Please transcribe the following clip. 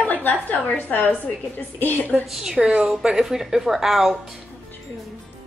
Like leftovers though, so we could just eat. That's true, but if we're out. True.